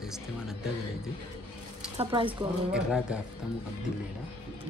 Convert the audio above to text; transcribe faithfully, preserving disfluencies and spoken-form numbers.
Teessee waan addaa dalagde. Surprise goona. Irraa gaafatamuu qabdilleedha.